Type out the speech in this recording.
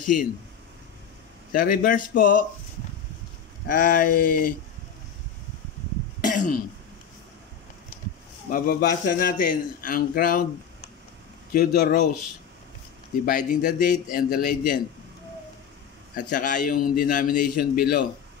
Machine. Sa reverse po ay mababasa natin ang Crown Tudor Rose, dividing the date and the legend, at saka yung denomination below.